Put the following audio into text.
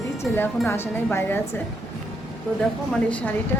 ছেলে এখনও আসে নাই, বাইরে আছে। তো দেখো আমার এই শাড়িটা।